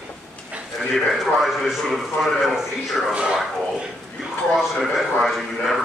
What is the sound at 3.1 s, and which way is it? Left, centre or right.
Speech, centre.